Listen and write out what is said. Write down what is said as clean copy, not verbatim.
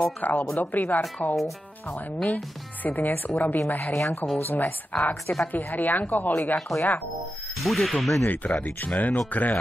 Alebo do prívarkov, ale my si dnes urobíme hriankovú zmes. A ak ste taký hriankoholík ako ja. Bude to menej tradičné, no kreatívne.